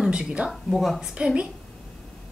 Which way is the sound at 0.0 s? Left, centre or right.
Centre.